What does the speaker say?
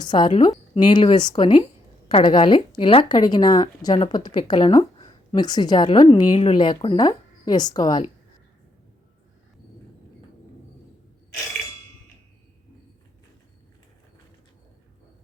సార్లు నీళ్లు వేసుకొని కడగాలి. ఇలా కడిగిన జొన్నపొత్తు పిక్కలను మిక్సీ జార్లో నీళ్లు లేకుండా వేసుకోవాలి.